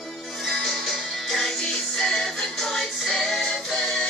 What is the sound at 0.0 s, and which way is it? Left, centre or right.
Music, centre.